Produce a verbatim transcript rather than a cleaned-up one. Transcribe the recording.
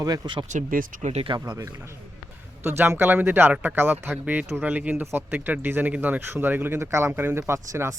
হবে একটু সবচেয়ে বেস্ট কোয়ালিটির কাপড় হবে এগুলো। তো জাম কালার মধ্যে এটা আরেকটা কালার থাকবে। টোটালি কিন্তু প্রত্যেকটা ডিজাইনে কিন্তু অনেক সুন্দর। এগুলো কিন্তু কালামকারির মধ্যে পাচ্ছেন।